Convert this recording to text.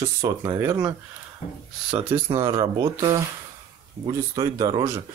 600, наверное. Соответственно, работа будет стоить дороже.